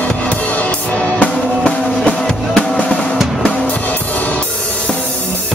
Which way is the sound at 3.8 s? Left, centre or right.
Left.